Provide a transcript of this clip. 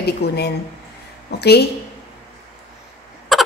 Kunin. Okay?